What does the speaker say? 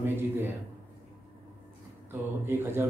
मैं जीत गया। तो 1000।